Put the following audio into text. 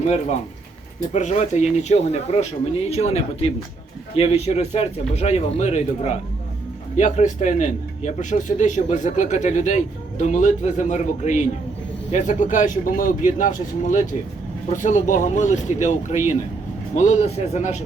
Мир вам. Не переживайте, я нічого не прошу, мені нічого не потрібно. Я від щирого серця бажаю вам миру і добра. Я християнин. Я прийшов сюди, щоб закликати людей до молитви за мир в Україні. Я закликаю, щоб ми, об'єднавшись у молитві, просили Бога милості для України, молилися за наших.